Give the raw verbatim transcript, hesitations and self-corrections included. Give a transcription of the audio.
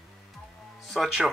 Such a